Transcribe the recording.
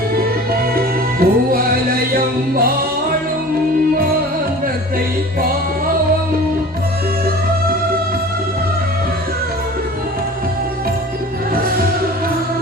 குவலயம் வாழும் மாந்தத்தை பாவம்.